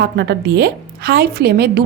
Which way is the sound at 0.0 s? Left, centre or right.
Right.